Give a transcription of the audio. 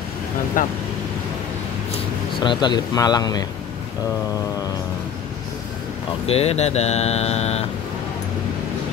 Mantap. Sekarang kita lagi di Pemalang nih. Oke, dadah.